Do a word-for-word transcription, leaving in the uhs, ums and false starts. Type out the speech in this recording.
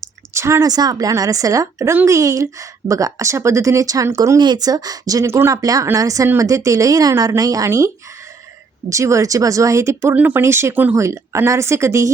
छान असा आपल्या अनारसाला रंग येईल. बघा, अशा पद्धतीने छान करून घ्यायचं, जेणेकरून आपल्या अनारसांमध्ये तेलही राहणार नाही आणि जी वरची बाजू आहे ती पूर्णपणे शेकून होईल. अनारसे कधीही.